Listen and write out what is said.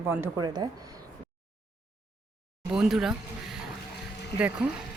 বন্ধ করে দেয়। বন্ধুরা দেখো।